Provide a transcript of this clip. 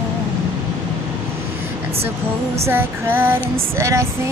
And suppose I cried and said I think.